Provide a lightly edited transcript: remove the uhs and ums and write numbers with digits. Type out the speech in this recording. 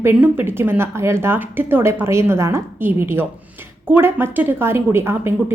പെണ്ണും പിടിക്കുമെന്ന് അയാൾ ധാർഷ്ട്യത്തോടെ പറയുന്നതാണ് ഈ വീഡിയോ. കൂടെ മറ്റൊരു കാര്യം കൂടി ആ പെൺകുട്ടി.